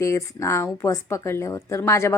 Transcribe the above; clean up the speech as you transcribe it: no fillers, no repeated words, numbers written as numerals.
उपवास पकडल्यावर. तर माझ्या.